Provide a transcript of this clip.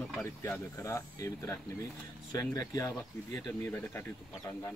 පරිත්‍යාග කරා. ඒ විතරක් නෙවෙයි, ස්වයං රැකියාවක් විදිහට මේ වැඩ කටයුතු පටන් ගන්න.